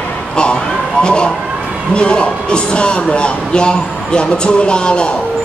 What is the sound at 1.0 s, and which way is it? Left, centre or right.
Speech, centre.